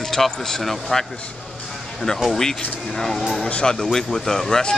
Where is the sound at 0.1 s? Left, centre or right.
Centre.